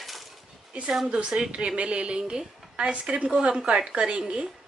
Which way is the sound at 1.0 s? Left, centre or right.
Centre.